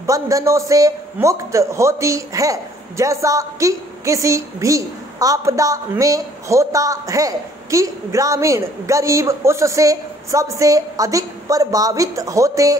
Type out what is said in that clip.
बंधनों से मुक्त होती है। जैसा कि किसी भी आपदा में होता है कि ग्रामीण गरीब उससे सबसे अधिक प्रभावित होते।